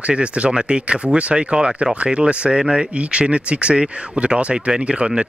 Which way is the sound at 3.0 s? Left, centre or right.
Right.